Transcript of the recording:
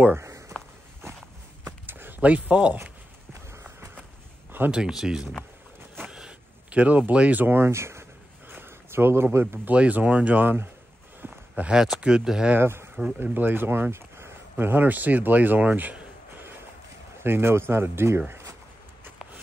Late fall hunting season. Get a little blaze orange, throw a little bit of blaze orange on. A hat's good to have in blaze orange. When hunters see the blaze orange, they know it's not a deer.